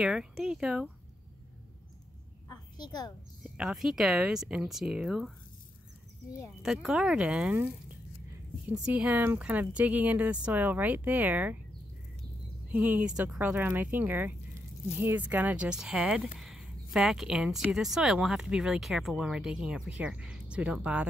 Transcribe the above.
Here, there you go. Off he goes. Off he goes into the garden. You can see him kind of digging into the soil right there. He's still curled around my finger. And he's gonna just head back into the soil. We'll have to be really careful when we're digging over here so we don't bother.